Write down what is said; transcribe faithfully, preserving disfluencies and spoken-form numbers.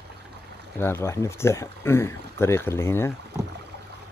الآن راح نفتح الطريق اللي هنا.